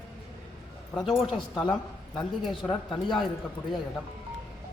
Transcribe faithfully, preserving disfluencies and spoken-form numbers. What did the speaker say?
பிரதோஷ ஸ்தலம் நந்திகேஸ்வரர் தனியாக இருக்கக்கூடிய இடம்.